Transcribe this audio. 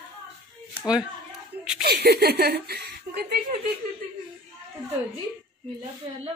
ओए। कुत्ते कुत्ते कुत्ते तो जी मिला प्याला।